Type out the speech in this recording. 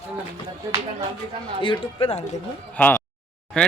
YouTube पे डाल देंगे। हाँ।